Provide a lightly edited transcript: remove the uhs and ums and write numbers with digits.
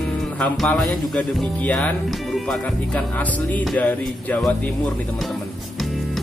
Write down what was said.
Hampalanya juga demikian, merupakan ikan asli dari Jawa Timur nih teman-teman.